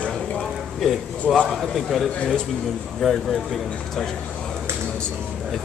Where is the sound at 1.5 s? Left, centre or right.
Centre.